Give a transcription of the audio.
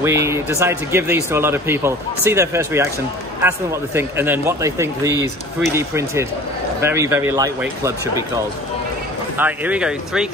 We decided to give these to a lot of people, see their first reaction, ask them what they think, and then what they think these 3D printed, very, very lightweight clubs should be called. All right, here we go. 3